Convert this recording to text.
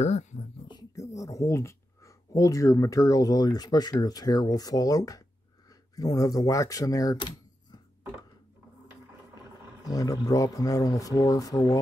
That holds your materials, all your, especially its hair will fall out. If you don't have the wax in there, you'll end up dropping that on the floor for a while.